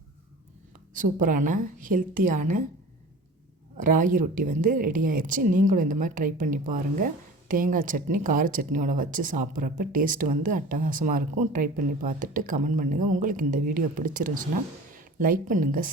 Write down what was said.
சூப்பரான ஹெல்த்தியான ராகி ரொட்டி வந்து ரெடி ஆயிடுச்சு. நீங்களும் இந்த மாதிரி ட்ரை பண்ணி பாருங்கள். தேங்காய் சட்னி கார சட்னியோட வச்சு சாப்பிட்றப்ப டேஸ்ட்டு வந்து அட்டகாசமாக இருக்கும். ட்ரை பண்ணி பார்த்துட்டு கமெண்ட் பண்ணுங்கள். உங்களுக்கு இந்த வீடியோ பிடிச்சிருந்துச்சுன்னா லைக் பண்ணுங்கள்.